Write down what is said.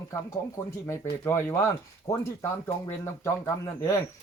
คำของคนที่ไม่ไปปล่อยวาง คนที่ตามจองเวรจองกรรมนั่นเอง